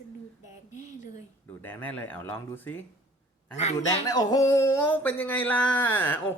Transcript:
ดูดแดงแน่เลย ดูดแดงแน่เลยเอาลองดูซิ ดูดแดงแน่โอ้โห เป็นยังไงล่ะโอ้